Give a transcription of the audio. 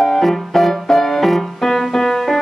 (no speech)